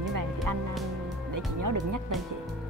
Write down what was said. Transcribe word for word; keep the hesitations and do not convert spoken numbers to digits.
Như vậy thì anh để chị nhớ đừng nhắc tên chị.